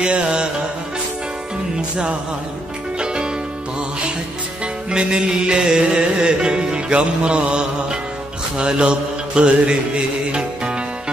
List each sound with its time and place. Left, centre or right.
0.0 s music: right
1.8 s music: right
4.9 s music: right